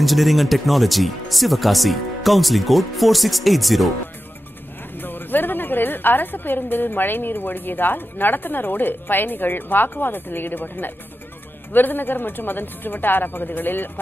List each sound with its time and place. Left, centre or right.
0.0 s speech: centre
5.0 s a woman's voice: left